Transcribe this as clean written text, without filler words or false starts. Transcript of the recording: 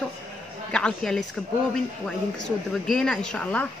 Gacalkiyaa layska boobin, waa idinka soo dabageynaa insha Allah.